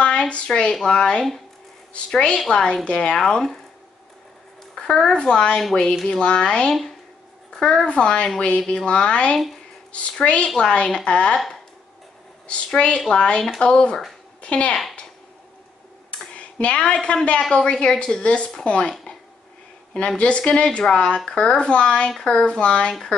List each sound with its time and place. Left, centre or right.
0.3 s a woman's voice: centre
3.2 s a woman's voice: centre
4.7 s a woman's voice: centre
11.3 s speech: centre
12.4 s a woman's voice: left
16.3 s a woman's voice: left
20.2 s a woman's voice: left